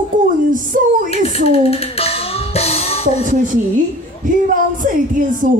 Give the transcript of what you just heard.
军师一事，当初时希望这电视。